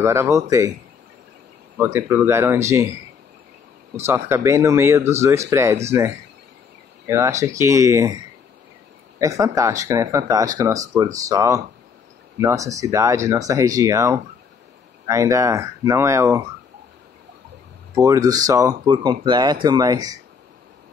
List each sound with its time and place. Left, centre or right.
0.0 s a man's voice: centre
1.8 s a man's voice: centre
3.9 s a man's voice: centre
9.2 s a man's voice: centre
17.9 s a man's voice: centre